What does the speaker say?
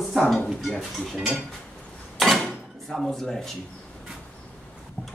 Samo wypieprzi się, nie? Samo zleci.